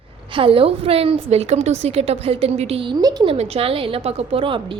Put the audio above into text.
Hello friends, welcome to Secret of Health and Beauty. இன்றைக்கி நம்ம சேனலில் என்ன பார்க்க போகிறோம்?